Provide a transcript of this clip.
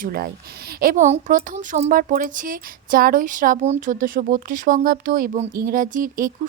জুলাই এবং প্রথম সোমবার পড়েছে 4ই শ্রাবণ 1432 বঙ্গাব্দ এবং ইংরাজির 21।